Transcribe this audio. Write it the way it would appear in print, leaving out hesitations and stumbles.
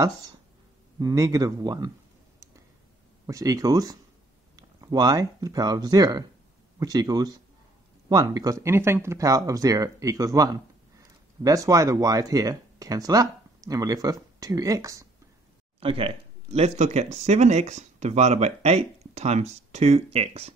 Plus negative 1, which equals y to the power of 0, which equals 1, because anything to the power of 0 equals 1. That's why the y's here cancel out, and we're left with 2x. Okay, let's look at 7x divided by 8 times 2x.